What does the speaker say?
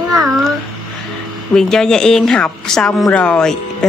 Quyền cho Gia Yên học xong rồi.